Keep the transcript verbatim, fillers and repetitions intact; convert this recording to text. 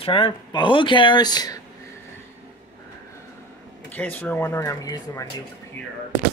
But who cares? In case you're wondering, I'm using my new computer.